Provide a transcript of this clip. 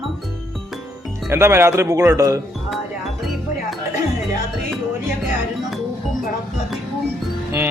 എന്താ രാത്രി പൂക്കളം ഇട്ടത്? രാത്രി ഇപ്പൊ രാത്രി ജോലിയൊക്കെ ആയിരുന്നു, തൂക്കും വിളക്ക് കത്തിക്കും.